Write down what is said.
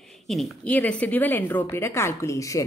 ഇനി ഈ residual എൻട്രോപ്പിയുടെ calculation.